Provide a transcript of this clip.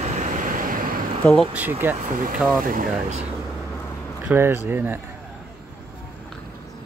The looks you get for recording, guys. Crazy, isn't it?